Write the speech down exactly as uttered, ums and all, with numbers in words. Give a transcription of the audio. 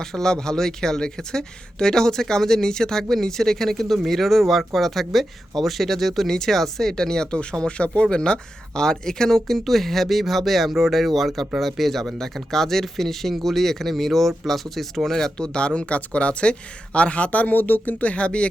মাশাআল্লাহ ভালোই খেয়াল রেখেছে। তো এটা হচ্ছে কামিজের নিচে থাকবে, নিচের এখানে কিন্তু মিররের ওয়ার্ক করা থাকবে। অবশ্যই এটা যেহেতু নিচে আছে, এটা নিয়ে এত সমস্যা পড়বেন না। আর এখানেও কিন্তু হেভিভাবে এমব্রয়ডারি ওয়ার্ক আপনারা পেয়ে যাবেন। দেখেন কাজের ফিনিশিংগুলি, এখানে মিরর প্লাস হচ্ছে স্টোনের এত দারুণ কাজ করা আছে। আর হাতার মধ্যেও কিন্তু হেভি।